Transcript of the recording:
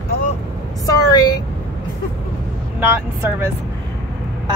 Oh, sorry. Not in service.